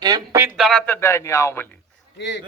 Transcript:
এমপির দাঁড়াতে দেয়নি আওয়ামী লীগ।